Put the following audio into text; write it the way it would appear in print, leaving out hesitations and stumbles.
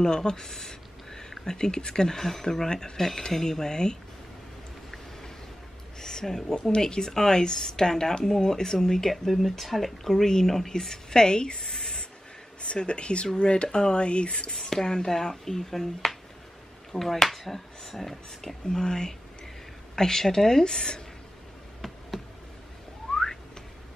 Gloss. I think it's going to have the right effect anyway. So what will make his eyes stand out more is when we get the metallic green on his face, so that his red eyes stand out even brighter. So let's get my eyeshadows.